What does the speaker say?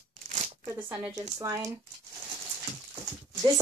for the SeneGence line. This